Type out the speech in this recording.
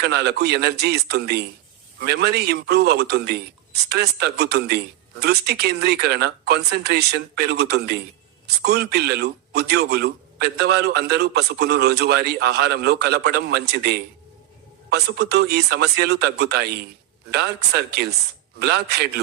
కణాలకు ఎనర్జీ ఇస్తుంది. Memory improve అవుతుంది. స్ట్రెస్ తగ్గుతుంది. దృష్టి కేంద్రీకరణ, కాన్సంట్రేషన్ పెరుగుతుంది. స్కూల్ పిల్లలు, ఉద్యోగులు, పెద్దవారు అందరూ పసుపును రోజువారీ ఆహారంలో కలపడం మంచిదే. పసుపుతో ఈ సమస్యలు తగ్గుతాయి. Dark circles, black హెడ్లు.